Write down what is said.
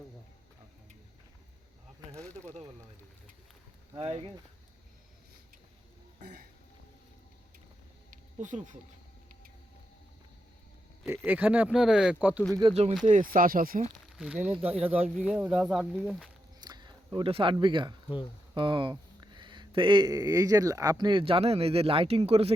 আপনার সাথে তো কথা বললাম এদিকে। হ্যাঁ, এখানে প্রচুর ফুল। এখানে আপনার কত বিঘা জমিতে চাষ আছে? এখানে এটা 10 বিঘে, ওটা আছে 8 বিঘে। ওটা আছে 8 বিঘা। হুম। ও, তো এই যে আপনি জানেন এই যে লাইটিং করেছে।